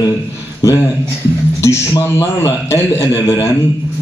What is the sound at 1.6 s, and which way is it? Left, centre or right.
A man's voice, left.